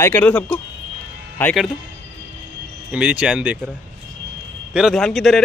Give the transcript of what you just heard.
हाय कर दो सबको, हाय कर दो। ये मेरी चैन देख रहा है। तेरा ध्यान किधर है?